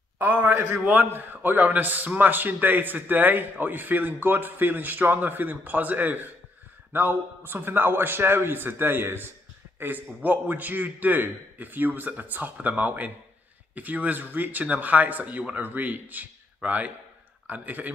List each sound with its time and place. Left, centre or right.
0.2 s a man's voice: right